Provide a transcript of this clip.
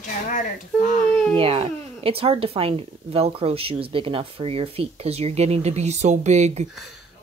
They're harder to find. Yeah, it's hard to find Velcro shoes big enough for your feet because you're getting to be so big.